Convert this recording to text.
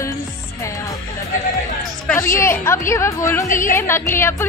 है यहाँ पे लगे हुए। अब ये मैं बोलूँगी ये नकली एप्पल।